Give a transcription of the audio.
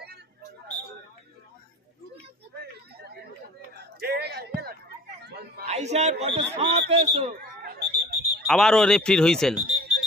আবারও রেফারির হুইসেল।